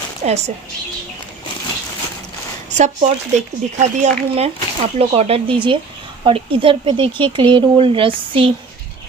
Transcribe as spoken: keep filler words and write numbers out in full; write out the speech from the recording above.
ऐसे सब पॉट्स देख दिखा दिया हूँ मैं, आप लोग ऑर्डर दीजिए। और इधर पे देखिए क्ले रोल, रस्सी।